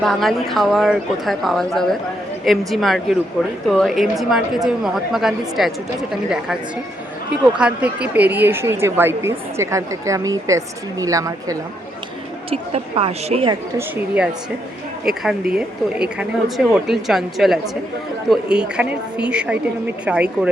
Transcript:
বাঙালি খাবার কোথায় পাওয়া যাবে? এমজি মার্গের উপরে। তো এমজি মার্গে যে মহাত্মা গান্ধীর স্ট্যাচুটা, যেটা আমি দেখাচ্ছি, ঠিক ওখান থেকে পেরিয়ে এসে এই যে ওয়াইপিস, যেখান থেকে আমি পেস্ট্রি নিলাম আর খেলাম, ঠিক তার পাশেই একটা সিঁড়ি আছে এখান দিয়ে। তো এখানে হচ্ছে হোটেল চঞ্চল আছে। তো এইখানের ফিশ আইটেম আমি ট্রাই করে।